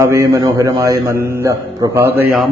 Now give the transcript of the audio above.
മനോഹരമായ നല്ല പ്രഭാതയാമ.